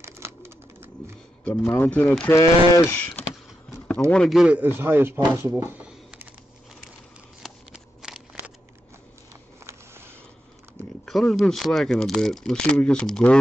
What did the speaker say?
The mountain of trash. I want to get it as high as possible. Color's been slacking a bit. Let's see if we get some gold.